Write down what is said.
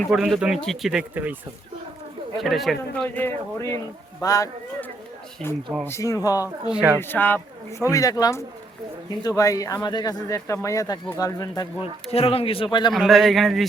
পর্যন্ত তুমি কি কি দেখতে পাইছো সেটা শেয়ার। পর্যন্ত ওই যে হরিণ, বাঘ, সিংহ, সিংহ, কুমির, সাপ সবই দেখলাম। কিন্তু ভাই আমাদের কাছে যে একটা মাইয়া থাকবো, গার্লফ্রেন্ড থাকবো, সেরকম কিছু পাইলাম না। আমরা এখানে।